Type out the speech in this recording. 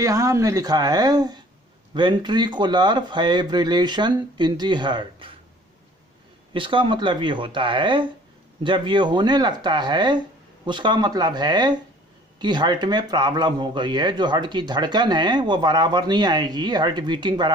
यहाँ हमने लिखा है ventricular fibrillation in the heart. इसका मतलब ये होता है जब ये होने लगता है उसका मतलब है कि हार्ट में प्रॉब्लम हो गई है, जो हार्ट की धड़कन है वो बराबर नहीं आएगी, हार्ट बीटिंग।